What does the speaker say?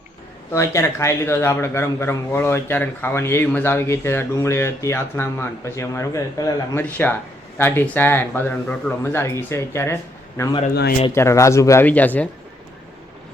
તો અત્યારે ખાઈ લીધો છે આપણે ગરમ ગરમ ઓળો. અત્યારે ખાવાની એવી મજા આવી ગઈ છે. ડુંગળી હતી આથણામાં, પછી અમારે શું કે તળેલા મરચા, ટાઢી સાય, બાજરાનો રોટલો, મજા આવી ગઈ છે અત્યારે. ને અમારે જો અહીંયા અત્યારે રાજુભાઈ આવી ગયા છે.